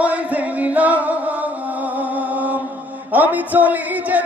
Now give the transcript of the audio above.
যে নিলাম। আমি চলি যে।